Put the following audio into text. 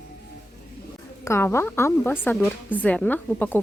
Кава Амбасадор в зернах в упаковці.